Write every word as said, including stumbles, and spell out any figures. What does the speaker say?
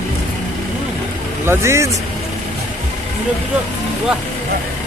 लजिज। पिरो पिरो, वाह।